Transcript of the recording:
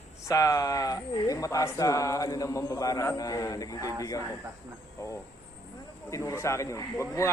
Sa yung mataas na ano ng mambabarang na naging kaibigan ko. Oo. Tinuro sa akin yun. Huwag mo.